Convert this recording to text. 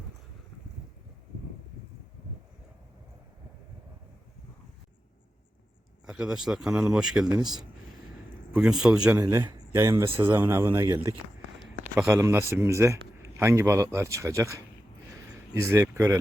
Arkadaşlar, kanalıma hoş geldiniz. Bugün solucan ile yayın ve sazan avına geldik. Bakalım nasibimize hangi balıklar çıkacak. İzleyip görelim.